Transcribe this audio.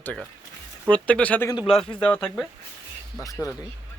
টাকা। প্রত্যেকটার সাথে কিন্তু ব্লাউজ পিস দেওয়া থাকবে। বাস করে দিই।